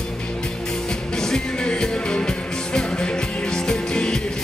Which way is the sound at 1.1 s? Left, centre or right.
Centre.